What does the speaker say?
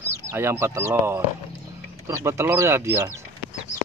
Ayam petelur. Terus bertelur ya dia.